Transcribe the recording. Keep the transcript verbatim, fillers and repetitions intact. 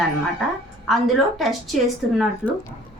అనమాట. అందులో టెస్ట్ చేస్తున్నట్లు.